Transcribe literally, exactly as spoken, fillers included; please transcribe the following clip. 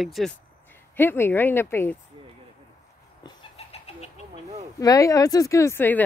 Just hit me right in the face. Yeah, you gotta hit it. Oh, my nose. Right? I was just gonna say that.